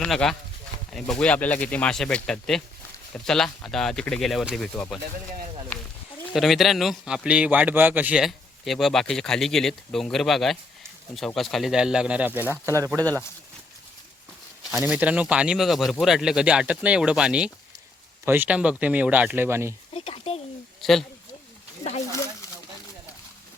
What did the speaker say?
नका आणि बघूया आपल्याला किती मासे भेटतात ते. तर चला, आता तिकडे गेल्यावरती भेटू आपण. तर मित्रांनो, आपली वाट बघा कशी आहे ते बघा. बाकीचे खाली गेलेत, डोंगर भाग आहे, पण सावकाश खाली जायला लागणार आहे आपल्याला. चला रे, पुढे चला. आणि मित्रांनो, पाणी बघा भरपूर आटलं. कधी आटत नाही एवढं पाणी. फर्स्ट टाइम बघतोय मी एवढं आटलंय पाणी. अरे, काटे घे. चल. बाई.